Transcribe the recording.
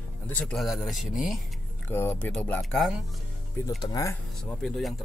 Nanti setelah dari sini ke pintu belakang, pintu tengah, sama pintu yang terakhir.